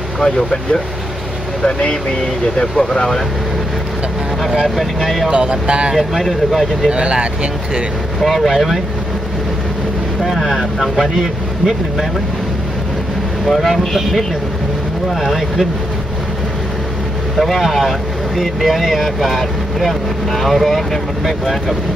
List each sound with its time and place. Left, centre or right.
0.2 s speech: left
4.6 s speech: centre
5.3 s speech: right
5.9 s speech: centre
6.9 s speech: right
8.2 s speech: centre
10.2 s speech: centre
13.5 s speech: centre
15.1 s speech: centre
17.4 s speech: centre